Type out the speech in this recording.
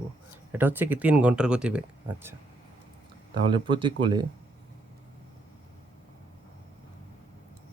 এটা হচ্ছে কি 3 ঘন্টার গতিবেগ। আচ্ছা, তাহলে প্রতিকূলে।